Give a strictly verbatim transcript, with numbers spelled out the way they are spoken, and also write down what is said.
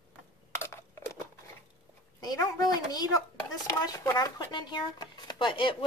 Now you don't really need this much, what I'm putting in here, but it will.